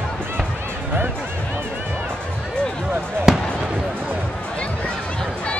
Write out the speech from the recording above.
America's number one. USA. USA.